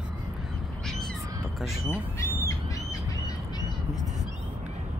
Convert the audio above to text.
Сейчас я покажу.